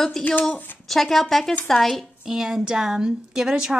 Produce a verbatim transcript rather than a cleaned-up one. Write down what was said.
Hope that you'll check out Becca's site and um, give it a try.